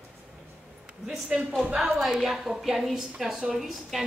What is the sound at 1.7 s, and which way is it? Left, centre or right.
A woman's voice, centre.